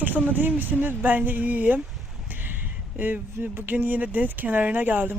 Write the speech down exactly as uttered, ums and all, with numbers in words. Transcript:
Nasılsınız, iyi misiniz? Ben de iyiyim. Bugün yine deniz kenarına geldim.